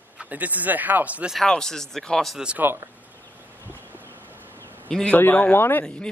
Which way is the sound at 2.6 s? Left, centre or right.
Right.